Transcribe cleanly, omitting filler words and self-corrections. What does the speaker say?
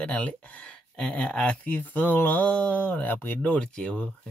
နၤလံ အသံသိလီၤ အပှ့ၤဒိၣ်တစဲးဖိ.